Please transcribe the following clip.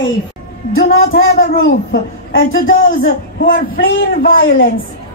Do not have a roof, and to those who are fleeing violence.